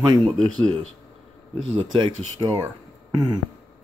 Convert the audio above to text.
Explain what this is. This is a Texas Star.